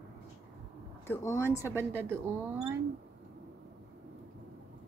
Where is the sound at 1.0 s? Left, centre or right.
Centre.